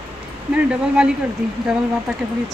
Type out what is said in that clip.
मैंने डबल वाली कर दी, डबल वाला ताकि थोड़ी।